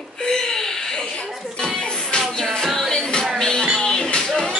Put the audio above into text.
You're coming with me.